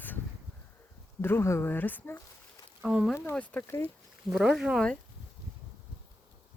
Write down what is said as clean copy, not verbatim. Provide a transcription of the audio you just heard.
2 вересня, а у мене ось такий врожай.